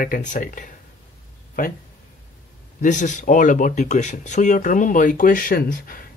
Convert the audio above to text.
Right hand side. Fine. This is all about equation. So you have to remember equations.